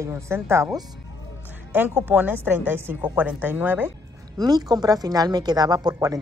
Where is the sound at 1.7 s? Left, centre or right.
Right.